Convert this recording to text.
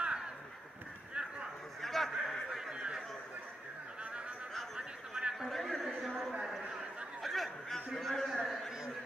Победу одержал Галич. Приглашаю.